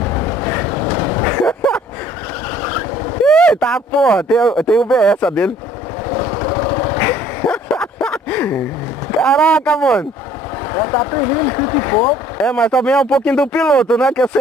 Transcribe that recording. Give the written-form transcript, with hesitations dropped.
Eita porra, tem o VS dele. Caraca, mano. Ela tá pedindo, cento e pouco. É, mas também é um pouquinho do piloto, né? Que eu sei.